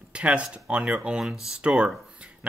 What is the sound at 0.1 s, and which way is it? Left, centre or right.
Speech, centre.